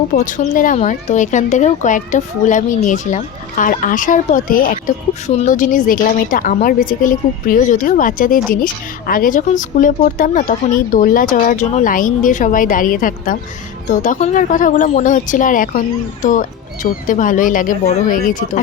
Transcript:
পছন্দের আমার, তো এখান থেকেও কয়েকটা ফুল আমি নিয়েছিলাম। আর আসার পথে একটা খুব সুন্দর জিনিস দেখলাম, এটা আমার বেসিক্যালি খুব প্রিয়, যদিও বাচ্চাদের জিনিস। আগে যখন স্কুলে পড়তাম না, তখন এই দোলনা চড়ার জন্য লাইন দিয়ে সবাই দাঁড়িয়ে থাকতাম, তো তখনকার কথাগুলো মনে হচ্ছিলো। আর এখন তো চড়তে ভালোই লাগে, বড় হয়ে গেছি তো।